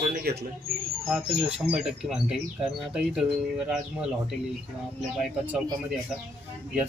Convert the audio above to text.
घेतलं. हा, तर 100% म्हणता येईल, कारण आता इथं राजमहल हॉटेल आहे किंवा आपल्या बायपास चौकामध्ये आता या.